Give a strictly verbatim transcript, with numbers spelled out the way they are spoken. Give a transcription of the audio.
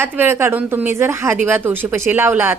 वेळ काढून तुम्ही जर हा दिवा तुळशीपाशी लावला.